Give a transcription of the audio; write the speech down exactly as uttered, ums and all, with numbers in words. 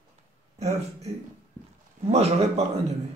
F est majoré par un demi.